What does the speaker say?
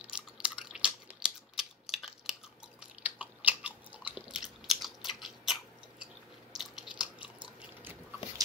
(no speech)